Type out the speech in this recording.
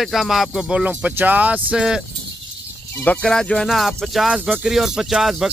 कम आपको बोल रहा हूँ 50 बकरा जो है ना, आप 50 बकरी और 50।